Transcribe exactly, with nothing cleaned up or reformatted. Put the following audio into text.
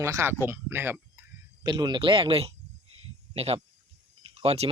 หลังคากลมนะครับ เป็นรุ่นแรกๆเลย นะครับ ก่อนสิ